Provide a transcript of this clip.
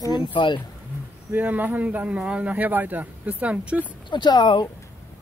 Auf jeden Fall. Wir machen dann mal nachher weiter. Bis dann. Tschüss. Ciao, ciao.